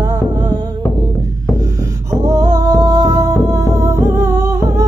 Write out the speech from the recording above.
Oh.